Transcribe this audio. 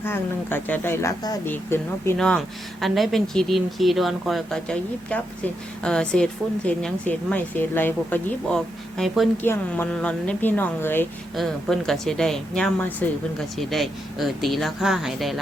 ข้างหนึ่งก็จะได้ราคาดีขึ้นเนาะพี่น้อง อันใดเป็นขี้ดินขี้ดอนคอยก็จะหยิบจับ เศษฝุ่นเศษหยังเศษไม้เศษไรข้อยก็หยิบออกให้เพิ่นเกลี้ยงมอนลอนในพี่น้องเอ๋ยเพิ่นก็สิได้ยามมาซื้อเพิ่นก็สิได้ตีราคาให้ได้